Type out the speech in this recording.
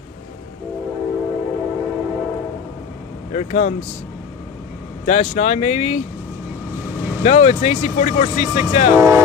Here it comes. -9 maybe? No, it's AC44C6F.